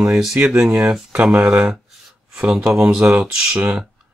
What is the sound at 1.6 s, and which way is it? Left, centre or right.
Speech, centre.